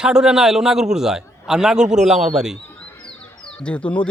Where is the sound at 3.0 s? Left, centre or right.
Centre.